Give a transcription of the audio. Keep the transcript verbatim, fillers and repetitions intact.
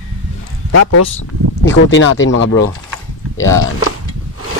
Tapos, ikutin natin mga bro. Yan.